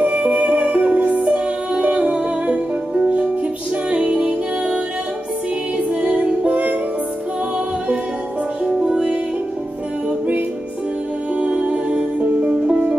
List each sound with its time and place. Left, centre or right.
0.2 s music: right
5.9 s music: right
8.6 s music: centre
11.3 s music: right